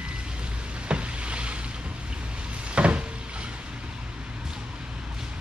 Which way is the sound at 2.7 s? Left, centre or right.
Right.